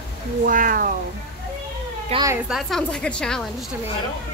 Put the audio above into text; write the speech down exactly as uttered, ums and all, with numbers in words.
Wow. Guys, that sounds like a challenge to me.